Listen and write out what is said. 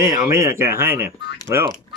นี่เอามีดแกะให้เนี่ยเร็ว